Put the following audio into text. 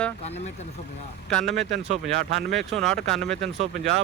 91350۔ 91350، 98159 91350۔